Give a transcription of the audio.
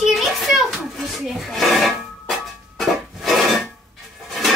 Hier niet veel koekjes liggen.